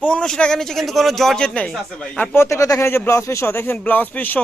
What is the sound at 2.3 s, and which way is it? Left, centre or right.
Speech, left.